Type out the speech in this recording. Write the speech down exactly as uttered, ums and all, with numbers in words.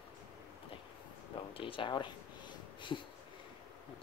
Đây, đồ chỉ sáu đây.